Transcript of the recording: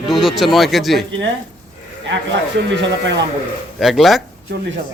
দুধ হচ্ছে 9 কেজি। কিনে 1,40,000 টাকা দাম পড়বে। 1 লাখ 40,000।